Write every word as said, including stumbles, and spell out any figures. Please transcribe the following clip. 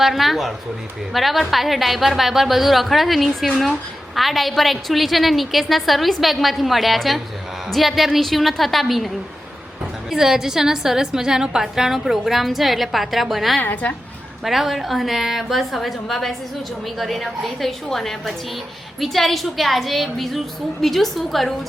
ના. આઠસો ની ફેર. બરાબર, પાછળ ડાયપર બાયપર બધું રખડે છે નિશિવનું. આ ડાયપર એકચ્યુઅલી છે ને નિકેશના સર્વિસ બેગમાંથી મળ્યા છે, મળ્યું છે, હા. જે અત્યારે નિશિવના થતા બી નહીં. આજે છે ને સરસ મજાનો પાત્રાનો પ્રોગ્રામ છે, એટલે પાત્રા બનાવ્યા છે, બરાબર. અને બસ હવે જમવા બેસીશું, જમી કરીને ફ્રી થઈશું અને પછી વિચારીશું કે આજે બીજું શું બીજું શું કરવું.